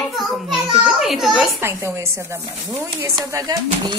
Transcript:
Ficou muito bonito, gostei. Então esse é da Manu e esse é da Gabi.